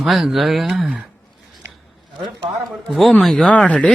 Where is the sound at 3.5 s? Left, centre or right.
Centre.